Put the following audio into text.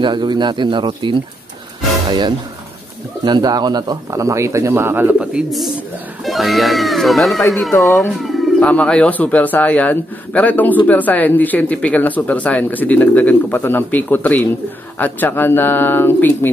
Gagawin natin na routine. Ayan. Nanda ako na to para makita niyo mga kalapatids. Ayan. So meron tayo ditong, tama kayo, Super Saiyan. Pero itong Super Saiyan, hindi siya yung typical na Super Saiyan kasi dinagdagan ko pa to ng Picotrin at saka ng Pink.